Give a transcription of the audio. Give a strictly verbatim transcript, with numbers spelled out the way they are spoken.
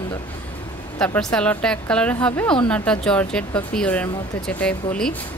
তারপর সালোয়ারটা এক কালারে হবে, ওড়নাটা জর্জেট বা পিওরের মধ্যে যেটাই বলি।